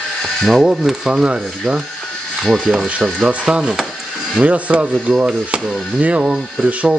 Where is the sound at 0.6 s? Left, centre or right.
Centre.